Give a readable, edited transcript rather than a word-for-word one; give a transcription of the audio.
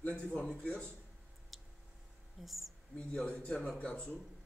Lentiform nucleus. Yes. Medial internal capsule.